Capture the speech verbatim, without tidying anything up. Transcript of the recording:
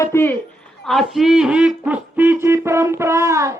होती. अशी ही कुस्तीची परंपरा आहे.